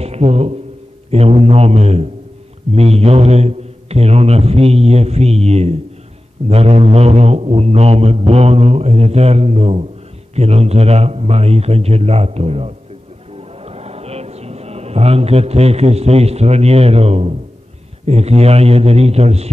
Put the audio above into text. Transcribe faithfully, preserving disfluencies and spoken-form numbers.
Posto e un nome migliore che non a figli e figlie. Darò loro un nome buono ed eterno che non sarà mai cancellato. Anche a te che sei straniero e che hai aderito al